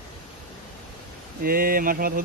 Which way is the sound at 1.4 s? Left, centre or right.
Right.